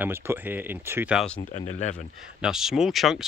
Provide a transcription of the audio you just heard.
And was put here in 2011. Now, small chunks